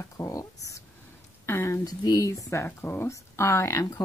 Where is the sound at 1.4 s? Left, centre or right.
Left.